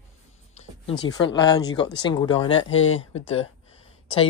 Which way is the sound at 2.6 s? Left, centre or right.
Left.